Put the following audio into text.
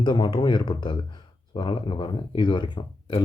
மாற்றமும் ஏற்படுத்தாது. ஸோ அதனால் இங்கே பாருங்கள், இது வரைக்கும்.